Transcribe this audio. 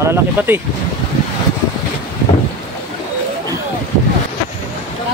Malalaki pati.